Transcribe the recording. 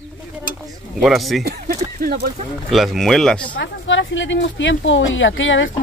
Ahora sí. Las muelas. Lo que pasa es que ahora sí le dimos tiempo y aquella vez como